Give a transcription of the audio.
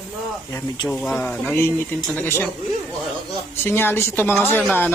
Yan, medyo nangingitim talaga siya. Sinyalis ito mga sir na ano,